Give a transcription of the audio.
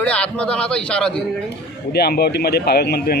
आत्मदानाचा इशारा देऊ. उद्या अमरावतीमध्ये पालकमंत्री.